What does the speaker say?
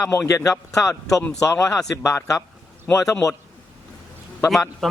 5 โมงเย็นครับค่าชม 250 บาทครับ มวยทั้งหมดประมาณ